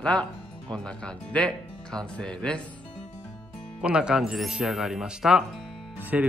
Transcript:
らこんな感じで完成です。こんな感じで仕上がりました。セル